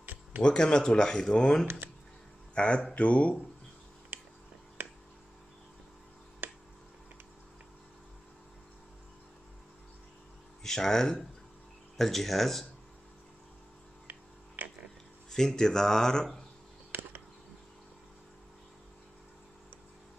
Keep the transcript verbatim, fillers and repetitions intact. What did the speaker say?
وكما تلاحظون أعدت إشعال الجهاز في انتظار.